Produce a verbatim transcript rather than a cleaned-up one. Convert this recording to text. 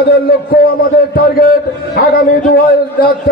আমাদের লক্ষ্য, আমাদের টার্গেট আগামী দু হাজার।